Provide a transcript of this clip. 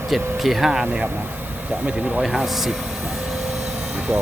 7K5 นะครับนะจะไม่ถึง 150นะ นี่ก็